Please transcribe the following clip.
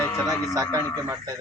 ಚೆನ್ನಾಗಿ ಸಾಕಾಣಿಕೆ ಮಾಡ್ತಾ ಇದ್ದಾರೆ.